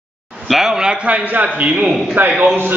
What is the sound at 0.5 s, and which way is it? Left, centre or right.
Speech, centre.